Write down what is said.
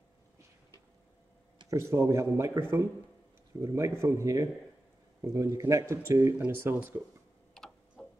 First of all, we have a microphone. So we've got a microphone here. We're going to connect it to an oscilloscope.